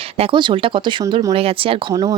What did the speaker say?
দেখো ঝোলটা কত সুন্দর মরে গেছে আর ঘন।